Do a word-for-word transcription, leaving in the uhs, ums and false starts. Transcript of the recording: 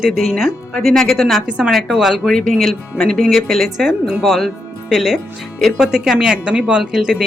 দেই না। কদিন আগে তো নাফিস আমার একটা ওয়াল ঘড়ি ভেঙে মানে ভেঙে ফেলেছে বল ফেলে। এরপর থেকে আমি একদমই বল খেলতে দেই।